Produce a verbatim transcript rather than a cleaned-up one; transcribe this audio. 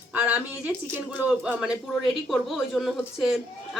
আর আমি এই যে চিকেনগুলো মানে পুরো রেডি করব, ওই জন্য হচ্ছে।